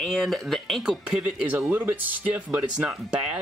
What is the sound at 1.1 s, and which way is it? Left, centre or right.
Speech, centre.